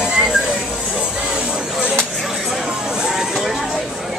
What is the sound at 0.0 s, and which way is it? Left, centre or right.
Music, centre.